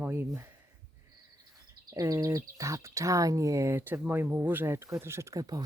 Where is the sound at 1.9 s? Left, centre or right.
Right.